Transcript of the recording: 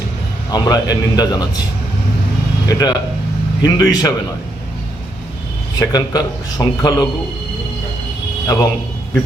আমরা এর নিন্দা জানাচ্ছি। এটা হিন্দু হিসাবে নয়, সেখানকার সংখ্যালঘু এবং।